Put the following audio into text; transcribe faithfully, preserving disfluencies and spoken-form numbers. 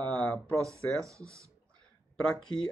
Processos para que